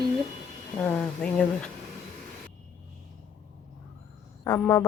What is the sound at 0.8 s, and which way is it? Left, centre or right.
Speech, centre.